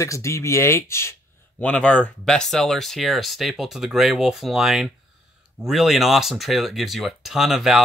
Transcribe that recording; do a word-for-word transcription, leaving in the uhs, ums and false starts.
D B H, one of our best sellers here, a staple to the Grey Wolf line. Really an awesome trailer that gives you a ton of value.